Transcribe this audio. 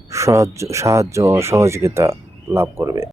সাহায্য ও সহযোগিতা লাভ করবে।